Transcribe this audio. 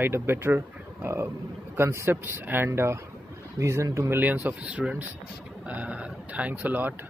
A better concepts and vision to millions of students. Thanks a lot.